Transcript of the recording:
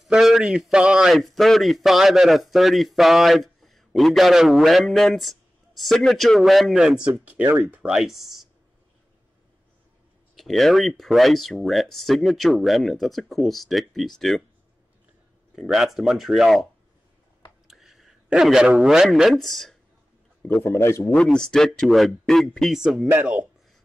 35, 35 out of 35. We've got a Remnants, signature Remnants of Carey Price. Carey Price signature Remnant. That's a cool stick piece, too. Congrats to Montreal. And we got a Remnants. We go from a nice wooden stick to a big piece of metal.